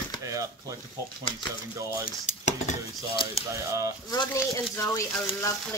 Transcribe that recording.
out Collector Pop 27, guys. Please do so. They are. Rodney and Zoe are lovely.